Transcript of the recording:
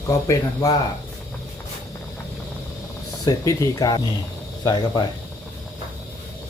ก็เป็นอันว่า เสร็จพิธีการนี่ใส่เข้าไป